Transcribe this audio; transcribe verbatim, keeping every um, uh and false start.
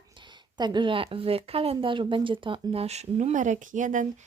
Także w kalendarzu będzie to nasz numerek jeden.